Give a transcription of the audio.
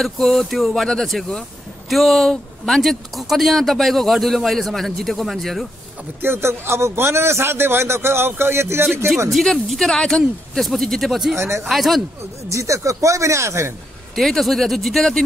को त्यो वार्ड अध्यक्षको त्यो मान्छे कतिजना तपाईँको घर दैलोमा अहिलेसम्म आएछन् जितेको मान्छेहरू? अब त्यो त अब गनेर साध्यै भयो नि त, अब यतिजना के भन्नु? जितेर आएछन्, त्यसपछि जितेपछि आएछन्? जिते कोही पनि आएको छैनन्। त्यही त सोधिरहेको छु, जितेर।